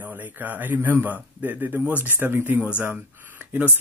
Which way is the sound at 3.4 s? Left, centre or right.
Right.